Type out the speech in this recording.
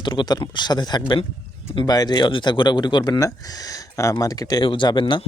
সতর্কতার সাথে থাকবেন, বাইরে অযথা ঘোরাঘুরি করবেন না, মার্কেটেও যাবেন না।